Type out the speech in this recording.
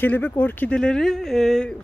Kelebek orkideleri.